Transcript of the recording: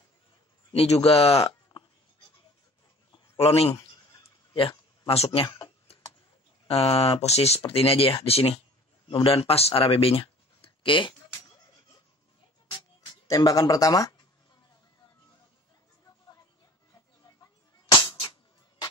Ini juga cloning ya masuknya. Posisi seperti ini aja ya di sini. Mudah-mudahan pas arah BB-nya. Oke. Tembakan pertama.